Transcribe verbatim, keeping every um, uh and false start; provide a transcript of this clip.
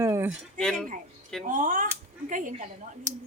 เห็นเห็น อ๋อมันก็เห็นกันแล้วเนาะลืม